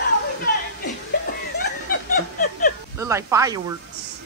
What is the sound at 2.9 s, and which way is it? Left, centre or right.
Speech, centre.